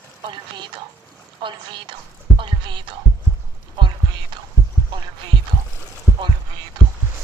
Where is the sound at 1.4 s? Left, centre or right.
Right.